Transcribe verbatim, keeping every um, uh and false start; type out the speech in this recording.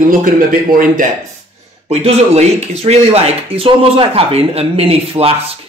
Look at them a bit more in depth. But it doesn't leak. It's really like, it's almost like having a mini flask.